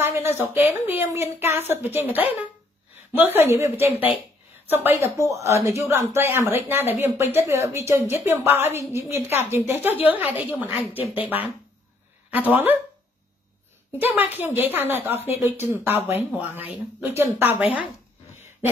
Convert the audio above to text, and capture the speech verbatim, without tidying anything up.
វានៅស្រុកគេហ្នឹងវាមានការសិទ្ធិបញ្ចេញមតិណាមើលឃើញវាបញ្ចេញមតិសំបីតែពួកនាយករដ្ឋមន្ត្រីអាមេរិកណាដែលវាមិនពេញចិត្តវាវាជើងជាតិវាមិនបោះឲ្យវាមានការបញ្ចេញមតិចុះយើងហេតុអីយើងមិនអាចបញ្ចេញមតិបានអាត្រង់ណាអញ្ចឹងបានខ្ញុំនិយាយថាអ្នកទាំងអស់គ្នាដូចជនតោវេសរាល់ថ្ងៃហ្នឹងដូចជនតោវេសហើយ។